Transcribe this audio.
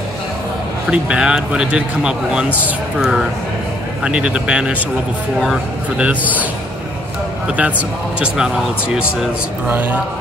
Pretty bad, but it did come up once for I needed to banish a level 4 for this. But that's just about all its uses. Right.